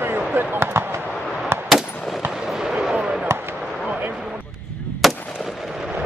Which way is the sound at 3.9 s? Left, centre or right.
Right.